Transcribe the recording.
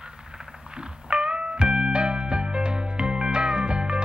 (no speech)